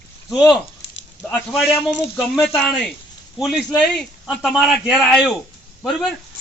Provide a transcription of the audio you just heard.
જો અઠવાડિયામાં હું ગમે તાણે પોલીસ લઈ અને તમારા ઘેર આવ્યો, બરોબર?